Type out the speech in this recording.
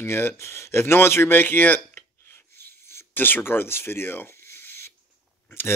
It. If no one's remaking it, disregard this video.